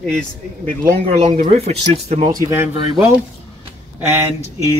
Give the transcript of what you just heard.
Is a bit longer along the roof, which suits the Multivan very well, and